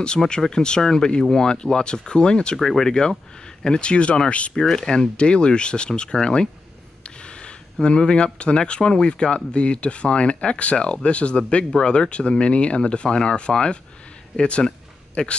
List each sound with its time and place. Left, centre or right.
0.5 s speech: centre
2.5 s speech: centre
2.9 s speech: centre
4.6 s speech: centre
7.0 s a sound: left
7.8 s speech: left